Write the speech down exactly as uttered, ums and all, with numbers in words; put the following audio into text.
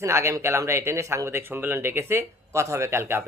আগামীকাল আমরা এটা নিয়ে সাংবাদিক সম্মেলন ডেকেছি, কথা হবে কালকে।